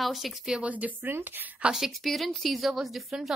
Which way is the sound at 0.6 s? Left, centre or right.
Right.